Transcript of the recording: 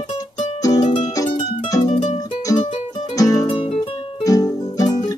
(no speech)